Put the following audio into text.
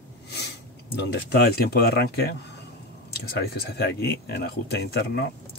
Donde está el tiempo de arranque, que sabéis que se hace aquí en ajuste interno.